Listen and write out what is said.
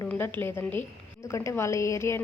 ఉండట్లేదండి. ఎందుకంటే వాళ్ళ ఏరియా.